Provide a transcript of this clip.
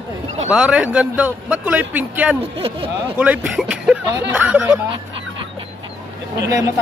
Pare, ang ganda. Ba't kulay pink yan? Kulay pink. Bakit may problema? May problema.